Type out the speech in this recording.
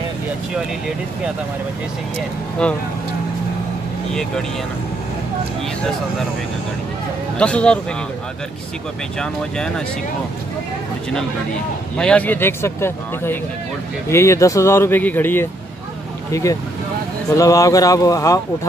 अच्छी वाली लेडीज़ भी आता है हमारे पास, जैसे ये। हाँ। ये घड़ी है ना, ये 10,000 रुपये का घड़ी है। 10,000 रुपये की घड़ी। अगर किसी को पहचान हो जाए ना, इसी को ओरिजिनल घड़ी है। भाई आप ये देख सकते हैं, दिखाइएगा। ये 10,000 रुपये की घड़ी है, ठीक है। मतलब अगर आप हाँ उठा।